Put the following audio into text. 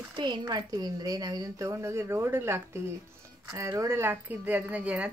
ಸಿಪ್ಪೆ ಏನು ಮಾಡ್ತೀವಿ ಅಂದರೆ, ನಾವು ಇದನ್ನು ತೊಗೊಂಡೋಗಿ ರೋಡಲ್ಲಿ ಹಾಕ್ತೀವಿ. ರೋಡಲ್ಲಿ ಹಾಕಿದ್ರೆ ಅದನ್ನು ಜನ.